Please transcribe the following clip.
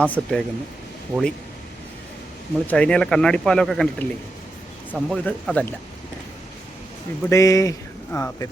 ഇട്ടേക്കുന്നു. പൊളി. നമ്മൾ ചൈനയിലെ കണ്ണാടിപ്പാലമൊക്കെ കണ്ടിട്ടില്ലേ? സംഭവം ഇത് അതല്ല. ഇവിടെ.